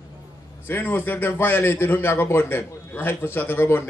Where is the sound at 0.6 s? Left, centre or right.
Left.